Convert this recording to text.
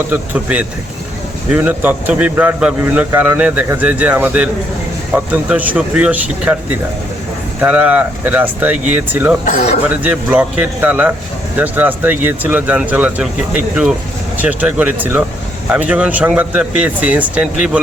তথ্য পেয়ে থাকি। বিভিন্ন তথ্য বিভ্রাট বা বিভিন্ন কারণে দেখা যায় যে আমাদের অত্যন্ত সুপ্রিয় শিক্ষার্থীরা তারা রাস্তায় গিয়েছিল, একবারে যে ব্লকের টানা জাস্ট রাস্তায় গিয়েছিল, যান চলাচলকে একটু চেষ্টা করেছিল। আমি যখন সংবাদটা পেয়েছি ইনস্ট্যান্টলি।